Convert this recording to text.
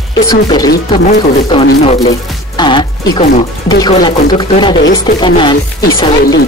Es un perrito muy juguetón y noble. Ah, y como dijo la conductora de este canal, Isabelita.